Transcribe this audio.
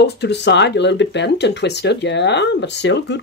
Goes to the side, a little bit bent and twisted, yeah, but still good.